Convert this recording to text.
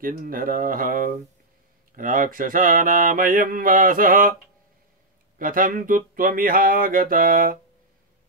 किन्नराः। राक्षसानामयं वासः कथं तु त्वमिहागता।